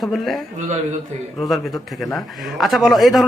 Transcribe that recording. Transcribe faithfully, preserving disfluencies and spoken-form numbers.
বললে? রোজার ভিতর থেকে। রোজার ভিতর থেকে না? আচ্ছা বলো, এই ধরনের।